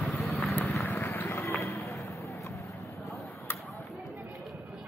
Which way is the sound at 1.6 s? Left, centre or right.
Left.